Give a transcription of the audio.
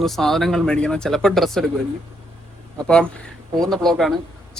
സാധനങ്ങൾ മേടിക്കണം, ചിലപ്പോൾ ഡ്രസ്സ് എടുക്കുമായിരിക്കും. അപ്പം പോകുന്ന ബ്ലോഗാണ്.